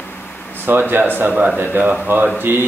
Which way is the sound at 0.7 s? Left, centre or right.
Right.